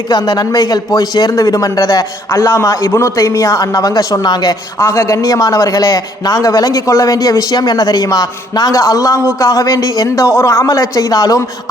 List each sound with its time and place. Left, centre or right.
0.1 s a man's voice: left
4.8 s a man's voice: left